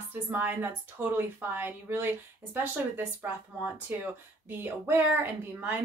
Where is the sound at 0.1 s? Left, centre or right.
Right.